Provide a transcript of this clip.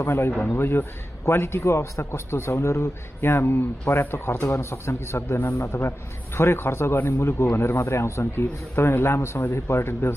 तपाईँले अघि भन्नुभयो, यो क्वालिटीको अवस्था कस्तो छ? उनीहरू यहाँ पर्याप्त खर्च गर्न सक्छन् कि सक्दैनन्, अथवा थोरै खर्च गर्ने मुलुक हो भनेर मात्रै आउँछन् कि? तपाईँ लामो समयदेखि पर्यटन व्यवसाय।